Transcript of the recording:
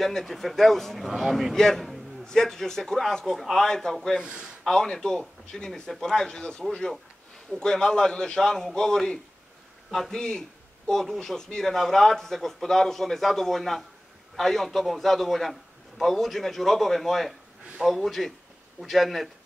Džennet Firdevs. Jer sjetit ću se kuranskog ajeta u kojem, a on je to, čini mi se, ponajviše zaslužio, u kojem Allah dželle šanuhu govori: a ti, o dušo smirena, vrati se gospodaru svome zadovoljna, a i on tobom zadovoljan, pa uđi među robove moje, pa uđi u džennet.